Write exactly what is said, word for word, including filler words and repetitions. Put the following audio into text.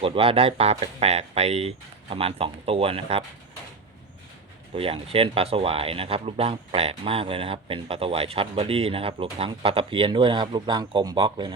กฏว่าได้ปลาแปลกๆไปประมาณ สอง ตัวนะครับ ตัวอย่างเช่นปลาสวายนะครับ รูปร่างแปลกมากเลยนะครับ เป็นปลาสวาย short body นะครับรวมทั้งปลาตะเพียนด้วยนะครับ รูปร่างกลมบล็อกเลยนะ